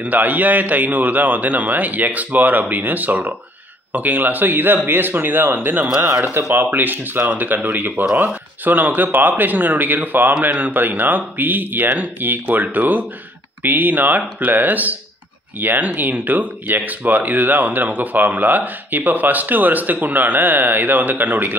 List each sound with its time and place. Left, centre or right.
0.0 s speech: right